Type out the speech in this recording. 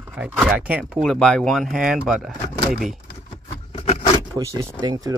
Right there. I can't pull it by one hand, but maybe push this thing to the